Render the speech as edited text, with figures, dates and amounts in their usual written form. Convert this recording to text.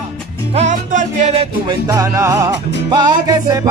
Canto al pie de tu ventana, pa' que sepa.